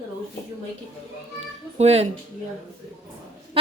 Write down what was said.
Rose, did you make it? When? Yeah.